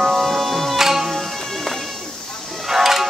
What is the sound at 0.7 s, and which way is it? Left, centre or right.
Music, centre.